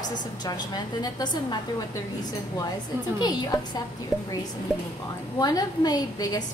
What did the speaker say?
Of judgment, and it doesn't matter what the reason was. It's okay. You accept, you embrace, and you move on. One of my biggest